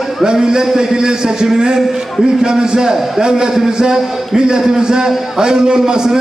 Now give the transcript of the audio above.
Ve milletvekili seçiminin ülkemize, devletimize, milletimize hayırlı olmasını.